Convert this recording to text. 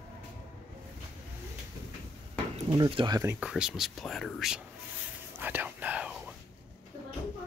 I wonder if they'll have any Christmas platters. I don't know.